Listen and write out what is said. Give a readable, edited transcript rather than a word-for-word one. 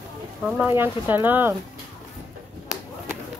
Oh, mau yang di dalam.